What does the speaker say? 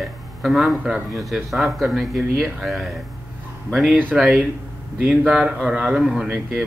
तमाम खराबियों से साफ़ करने के लिए आया है। बनी इसराइल दीनदार और आलम होने के।